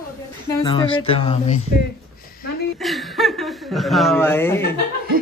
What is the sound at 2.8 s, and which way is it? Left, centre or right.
Chuckle, centre.